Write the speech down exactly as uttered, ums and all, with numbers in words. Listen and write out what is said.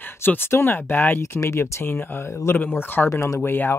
So it's still not bad. You can maybe obtain a little bit more carbon on the way out.